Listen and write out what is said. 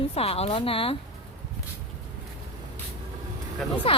สาวแล้วนะ สนุก สาว.